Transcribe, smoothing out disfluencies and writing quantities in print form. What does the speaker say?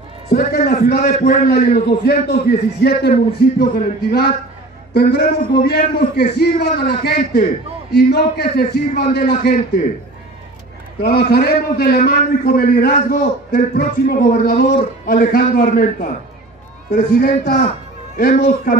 Sé que en la ciudad de Puebla y en los 217 municipios de la entidad tendremos gobiernos que sirvan a la gente y no que se sirvan de la gente. Trabajaremos de la mano y con el liderazgo del próximo gobernador Alejandro Armenta. Presidenta, hemos cambiado.